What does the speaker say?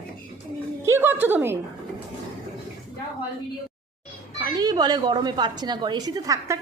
কি করছো তুমি? খালি বলে গরমে পাচ্ছি না, এসিতে থাক থাক।